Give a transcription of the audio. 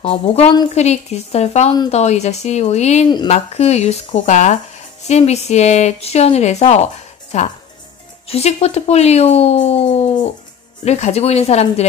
모건 크릭 디지털 founder이자 CEO인 마크 유스코가 CNBC에 출연을 해서, 자, 주식 포트폴리오를 가지고 있는 사람들의